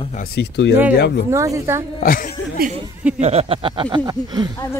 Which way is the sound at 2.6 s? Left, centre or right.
Right.